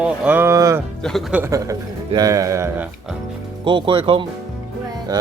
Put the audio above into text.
아, 저거. 야야야야. Cô khỏe không?